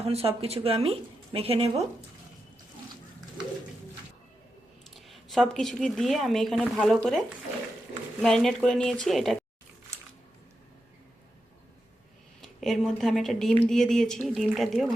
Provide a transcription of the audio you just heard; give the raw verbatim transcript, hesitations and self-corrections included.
এখন সব কিছুকে আমি মেখে নেব। সব কিছুকে দিয়ে আমি এখানে ভালো করে ম্যারিনেট করে নিয়েছি। এটা এর মধ্যে আমি একটা ডিম দিয়ে দিয়েছি, ডিমটা দিয়েও।